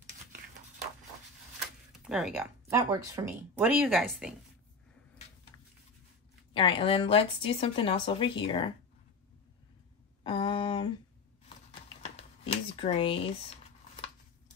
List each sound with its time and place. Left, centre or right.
2.0 s speech: centre
6.5 s speech: centre
10.2 s speech: centre
12.2 s a sound: centre